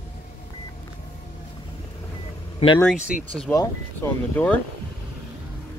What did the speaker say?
Memory seats as well, so on the door.